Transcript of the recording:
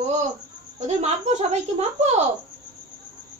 ও, ওদের মাপবো, সবাইকে মাপবো।